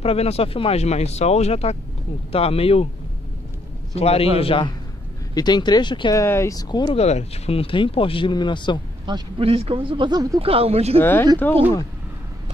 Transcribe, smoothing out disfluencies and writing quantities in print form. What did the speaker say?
Pra ver na sua filmagem, mas o sol já tá meio clarinho já. E tem trecho que é escuro, galera. Tipo, não tem poste de iluminação. Acho que por isso começou a passar muito carro, mas É, então, mano.